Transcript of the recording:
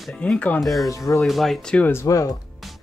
The ink on there is really light too as well.